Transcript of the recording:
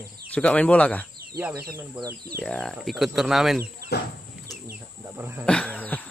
Suka main bola kah? Iya, biasa main bola. Ya, ikut turnamen. Enggak pernah.